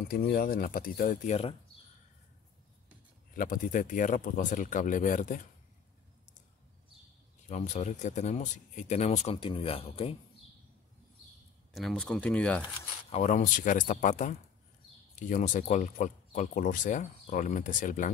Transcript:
Continuidad en la patita de tierra. La patita de tierra pues va a ser el cable verde. Y vamos a ver qué tenemos. Y tenemos continuidad, ¿ok? Tenemos continuidad. Ahora vamos a checar esta pata, que yo no sé cuál color sea. Probablemente sea el blanco.